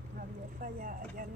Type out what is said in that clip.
Abierta ya.